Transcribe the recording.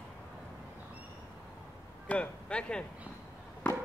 Go. Backhand.